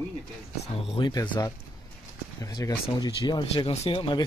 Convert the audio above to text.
São ruim, pesado. Uma investigação de dia, uma investigação.